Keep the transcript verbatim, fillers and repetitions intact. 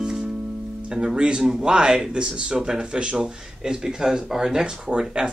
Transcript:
And the reason why this is so beneficial is because our next chord, F.